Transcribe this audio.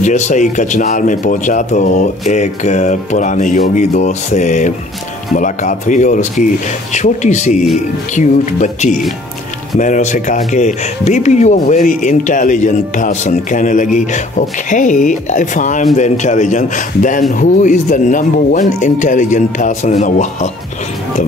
जैसे ही कचनार में पहुंचा तो एक पुराने योगी दोस्त से मुलाकात हुई और उसकी छोटी सी क्यूट बच्ची, मैंने उसे कहा कि baby you are very intelligent person. कहने लगी okay, if I am the intelligent then who is the number one intelligent person in the world. तो